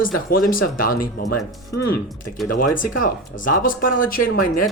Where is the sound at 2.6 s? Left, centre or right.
Left.